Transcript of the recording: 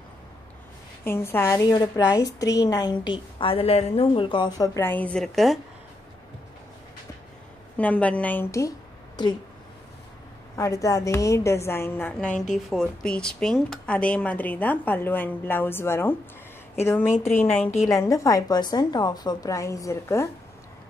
இந்த சாரியோட ப்ரைஸ் 390. அதிலிருந்து உங்களுக்கு ஆஃபர் ப்ரைஸ் இருக்குது. நம்பர் 93. அடுத்து அதே டிசைன் தான், 94 பீச் பிங்க். அதே மாதிரி தான் பல்லு அண்ட் ப்ளவுஸ் வரும். இதுவுமே 390லேருந்து 5% ஆஃபர் ப்ரைஸ் இருக்குது.